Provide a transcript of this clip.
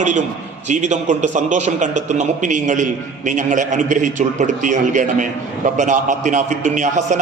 ജീവിതം കൊണ്ട് സന്തോഷം കണ്ടെത്തുന്ന മുഅ്മിനീങ്ങളിൽ നീ ഞങ്ങളെ അനുഗ്രഹിച്ചുൾപ്പെടുത്തി നൽകണമേ. റബ്ബനാ ആതിനാ ഫിദ്ദുനിയാ ഹസന.